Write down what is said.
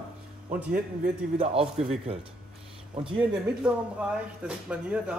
Und hier hinten wird die wieder aufgewickelt. Und hier in dem mittleren Bereich, da sieht man hier, da